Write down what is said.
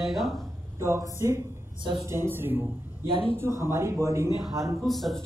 Toxic substance remove, यानी जो हमारी बॉडी में हार्मफुल सब्सटेंस।